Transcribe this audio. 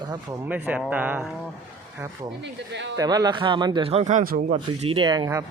ครับผมไม่แสบตา ครับผม แต่ว่าราคามันจะค่อนข้างสูงกว่าสีแดงครับ